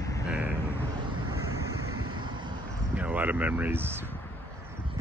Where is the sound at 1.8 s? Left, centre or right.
Right.